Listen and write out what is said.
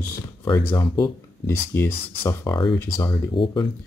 For example, in this case, Safari, which is already open.